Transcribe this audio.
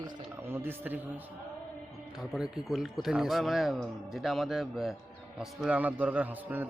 29 তারিখ হয়েছে। তারপরে কি করলেন, কোথায় নিয়ে এসেছেন? তারপরে মানে যেটা আমাদের হসপিটালে আনার দরকার, হসপিটালে।